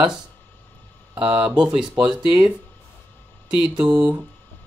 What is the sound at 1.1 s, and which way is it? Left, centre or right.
Speech, centre.